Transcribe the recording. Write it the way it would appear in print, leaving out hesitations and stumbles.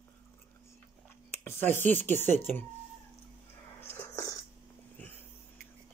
Сосиски с этим.